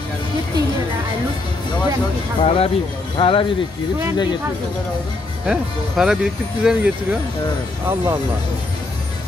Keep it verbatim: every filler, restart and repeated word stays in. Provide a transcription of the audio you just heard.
Fifty lira, I lose twenty thousand. Para bir para biriktirip size getiriyor. He? Para biriktirip bize mi getiriyor? Evet. Allah Allah.